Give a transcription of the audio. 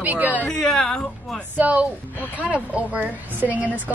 Be good. Yeah, what? So we're kind of over sitting in this.